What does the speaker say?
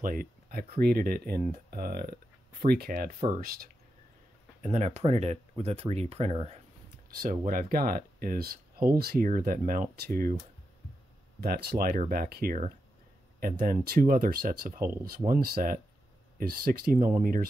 Plate. I created it in FreeCAD first, and then I printed it with a 3D printer. So what I've got is holes here that mount to that slider back here, and then two other sets of holes. One set is 60 millimeters.